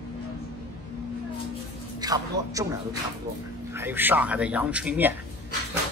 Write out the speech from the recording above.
差不多，重量都差不多。还有上海的阳春面。